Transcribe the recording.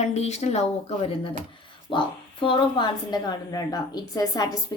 Unconditional love ഒക്കെ വരുന്നത്. വാവ്, four of വാൻസിന്റെ കാർഡുണ്ട് കേട്ടോ. It's A satisfaction.